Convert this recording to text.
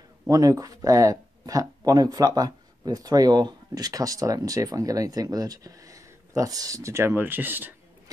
One hook flapper with a 3-0, and just cast that out and see if I can get anything with it. That's the general gist.